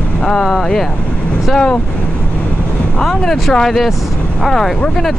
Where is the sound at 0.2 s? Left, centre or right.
Centre.